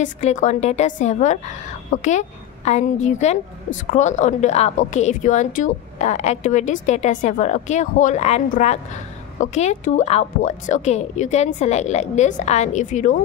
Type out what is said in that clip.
Just click on Datasaver, okay, and you can scroll on the app, okay, if you want to activate this data saver, okay, hold and drag, okay, to upwards, okay, you can select like this. And if you don't